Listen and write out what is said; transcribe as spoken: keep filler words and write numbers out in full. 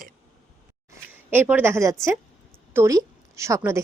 এরপরে দেখা যাচ্ছে তরি স্বপ্ন দেখে।